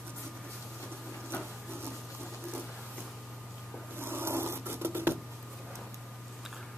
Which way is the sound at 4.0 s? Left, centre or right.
Right.